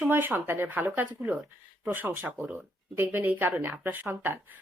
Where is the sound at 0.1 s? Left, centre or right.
Right.